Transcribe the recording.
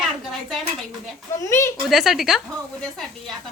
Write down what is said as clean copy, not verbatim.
करायचं आहे ना बाई उद्या. मम्मी. उद्यासाठी का? हो, उद्यासाठी आता.